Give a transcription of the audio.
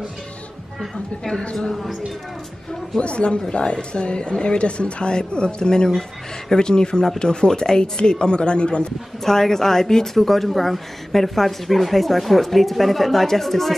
£4.50 as well. What's labradorite? So an iridescent type of the mineral originally from Labrador, thought to aid sleep. Oh my god, I need one. Tiger's eye, beautiful golden brown, made of fibers that have been replaced by quartz, believed to benefit digestive system.